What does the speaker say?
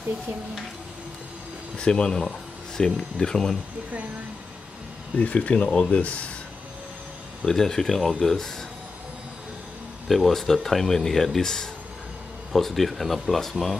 They came in. Same one or not? Same, different one? Different one. This is 15th of August. So this is 15th of August. That was the time when he had this positive anaplasma.